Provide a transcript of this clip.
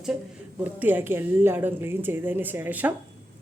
വൃത്തിയാക്കി എല്ലായിടവും ക്ലീൻ ചെയ്തതിന് ശേഷം.